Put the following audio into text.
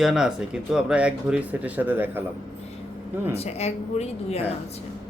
আনা আছে, কিন্তু আমরা এক ভরি সেটের সাথে দেখালাম। আচ্ছা, 1 ভরি 2 আনা আছে।